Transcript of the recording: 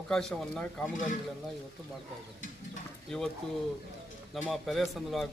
ಅವಕಾಶವನ್ನು, ಕಾಮಗಾರಿಗಳನ್ನು ಇವತ್ತು ಮಾಡ್ತಾ ಇದ್ದಾರೆ. ಇವತ್ತು ನಮ್ಮ ಪೆರೇಸಂದ್ರ.